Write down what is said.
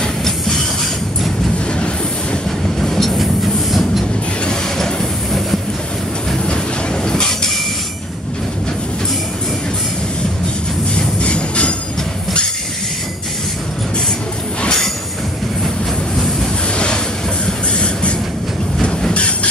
(no speech)